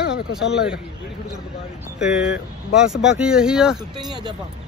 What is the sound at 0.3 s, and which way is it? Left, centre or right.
Speech, centre.